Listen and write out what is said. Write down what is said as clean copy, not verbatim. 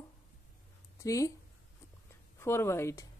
3 4 white.